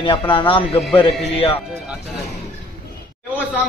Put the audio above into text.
मैंने अपना नाम गब्बर रख लिया। वो।